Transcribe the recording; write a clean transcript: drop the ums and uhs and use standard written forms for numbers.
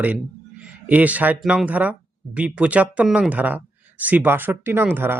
এ 60 নং ধারা, বি 75 নং ধারা, সি 62 নং ধারা।